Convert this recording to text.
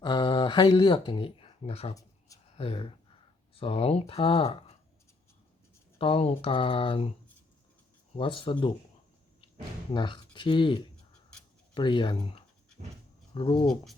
ให้เลือกอย่างนี้นะครับ สองถ้า ต้องการ วัสดุ นะที่ เปลี่ยน รูป